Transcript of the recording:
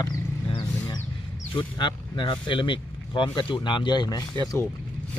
เป็นไงชุดอัพนะครับเซรามิกพร้อมกระจุน้ำเยอะเห็นไหมเสื้อสูบ